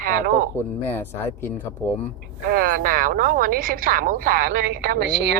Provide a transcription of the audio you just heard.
ค่ะลูก ขอบพระคุณแม่สายพินครับผม เออหนาวเนาะวันนี้13 องศาเลยกำมาเชียร์